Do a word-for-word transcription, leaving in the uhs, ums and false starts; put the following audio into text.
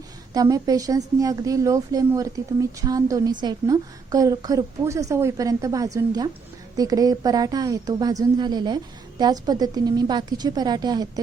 त्यामुळे पेशन्सनी अगदी लो फ्लेमवरती तुम्ही छान दोन्ही साईडनं कर खरपूस असा होईपर्यंत भाजून घ्या. तिकडे पराठा आहे तो भाजून झालेला आहे. त्याच पद्धतीने मी बाकीचे पराठे आहेत ते.